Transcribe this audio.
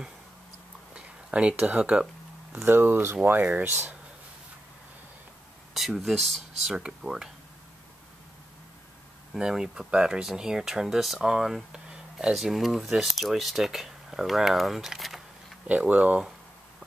I need to hook up those wires to this circuit board. And then when you put batteries in here, turn this on. As you move this joystick around, it will